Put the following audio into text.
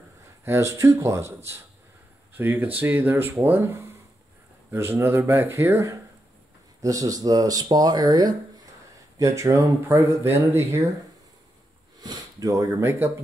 Has two closets. So you can see there's one. There's another back here. This is the spa area. You got your own private vanity here. Do all your makeup.